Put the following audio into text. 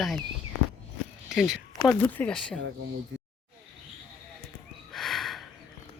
Tension. কত দূর থেকে আসছেন?